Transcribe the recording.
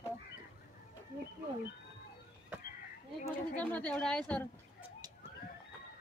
यो के हो? एउटा आयो सर।